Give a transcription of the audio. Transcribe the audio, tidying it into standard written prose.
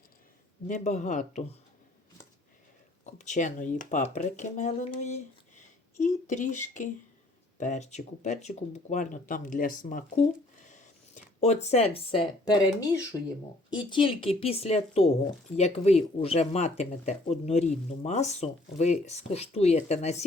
Небагато копченої паприки меленої і трішки перчику. Перчику буквально там для смаку. Оце все перемішуємо, і тільки після того, як ви вже матимете однорідну масу, ви скуштуєте на сіль.